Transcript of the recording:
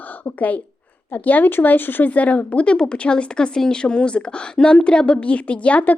Окей. Так, я відчуваю, що щось зараз буде, бо почалась така сильніша музика. Нам треба бігти. Я так.